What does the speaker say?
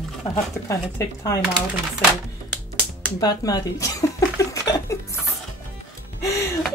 I have to kind of take time out and say, but Maddie, because